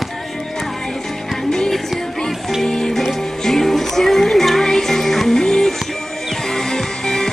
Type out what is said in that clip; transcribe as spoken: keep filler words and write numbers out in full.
Alive. I need to be free with you tonight. I need your love.